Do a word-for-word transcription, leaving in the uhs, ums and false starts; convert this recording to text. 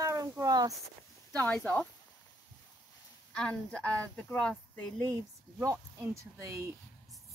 Arum grass dies off and uh, the grass, the leaves rot into the